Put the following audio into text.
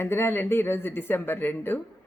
వందనాలండి. ఈరోజు డిసెంబర్ 2.